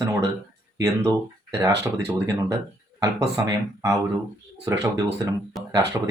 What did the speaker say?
എന്തോ രാഷ്ട്രപതി ചോദിക്കുന്നുണ്ട്. അല്പസമയം ആ ഒരു സുരക്ഷാ ഉദ്യോഗസ്ഥനും രാഷ്ട്രപതി.